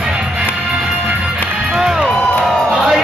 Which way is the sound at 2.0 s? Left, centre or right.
Left.